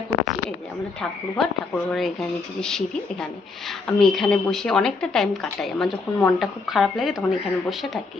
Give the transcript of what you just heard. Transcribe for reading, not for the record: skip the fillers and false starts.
করছি। এই যে আমাদের ঠাকুর ঘর, ঠাকুর ঘরের এখানে নিচে যে সিঁড়ি, এখানে আমি এখানে বসে অনেকটা টাইম কাটাই। আমার যখন মনটা খুব খারাপ লাগে তখন এখানে বসে থাকি।